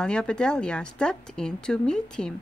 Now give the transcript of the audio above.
Bedelia stepped in to meet him.